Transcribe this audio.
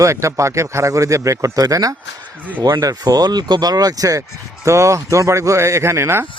একটা পাকে খাড়া করে দিয়ে ব্রেক করতে হয়, তাই না? ওয়ান্ডারফুল, খুব ভালো লাগছে। তো তোমার বাড়ি এখানে না?